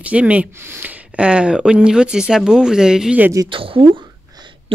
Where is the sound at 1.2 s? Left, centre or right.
Right.